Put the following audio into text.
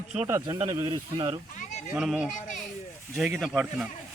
చోట జెండాను ఎగిరిస్తున్నారు. మనము జయగీతం పాడుతున్నాం.